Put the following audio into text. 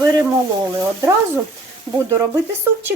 Перемололи одразу. Буду робити супчик.